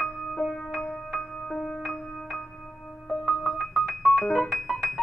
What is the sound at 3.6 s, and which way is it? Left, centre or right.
Keyboard, centre.